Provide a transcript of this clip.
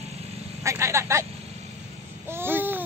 Đây, đây, đây, đây.